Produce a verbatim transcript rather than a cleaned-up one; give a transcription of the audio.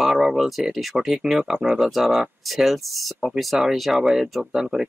বারবার বলছি, এটি সঠিক নিয়োগ। আপনারা যারা সেলস অফিসার হিসাবে যোগদান করে।